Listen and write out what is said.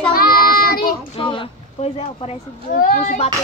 Pois é, parece que fosse bater.